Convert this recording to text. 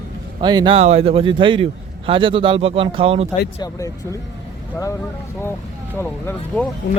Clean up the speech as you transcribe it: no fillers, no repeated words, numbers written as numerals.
અહીં ના અવાય તો પછી થઈ રહ્યું. આજે તો દાલ પકવાન ખાવાનું થાય જ છે આપણે એકચ્યુઅલી, બરાબર છે? તો ચલો, let's go.